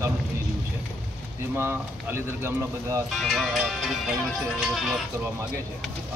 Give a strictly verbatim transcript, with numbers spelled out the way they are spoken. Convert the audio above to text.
ચાલુ થઈ રહ્યું છે, જેમાં આલીદર ગામના બધા ખેડૂત ભાઈઓ છે એ રજૂઆત કરવા માગે છે.